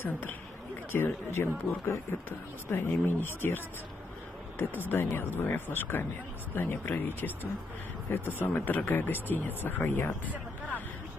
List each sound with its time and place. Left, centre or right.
0.0 s speech: left
8.4 s speech: left